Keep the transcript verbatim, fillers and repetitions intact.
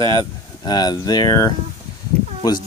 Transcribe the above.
That uh, there was.